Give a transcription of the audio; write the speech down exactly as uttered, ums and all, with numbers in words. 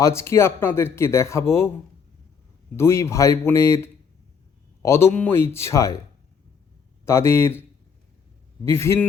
আজকে আপনাদেরকে দেখাবো দুই ভাই বোনের অদম্য ইচ্ছায় তাদের বিভিন্ন।